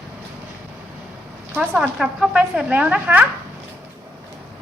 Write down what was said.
พอสอดกลับเข้าไปเสร็จแล้วนะคะ